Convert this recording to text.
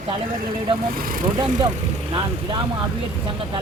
தலைவர்களிடமும் தொடர்ந்தும் நான் கிராம அபிவிருத்தி சங்க.